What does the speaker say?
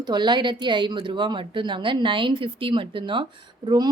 950 ரூபா மட்டும்தாங்க. 950 மட்டும்தான். ரொம்ப.